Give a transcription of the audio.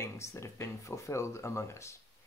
Things that have been fulfilled among us.